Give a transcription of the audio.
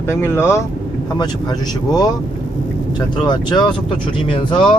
백밀러 한 번씩 봐주시고, 자, 들어왔죠? 속도 줄이면서.